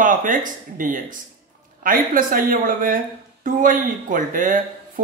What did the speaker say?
Of x dx. I plus I எவ்வளவு? 2i equal to.